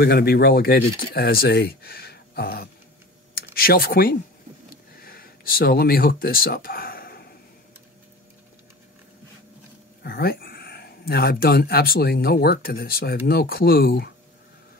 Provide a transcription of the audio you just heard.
Going to be relegated as a shelf queen. So let me hook this up. All right. Now I've done absolutely no work to this, so I have no clue.